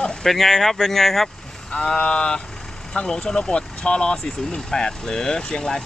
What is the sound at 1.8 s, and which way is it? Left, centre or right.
Speech, left.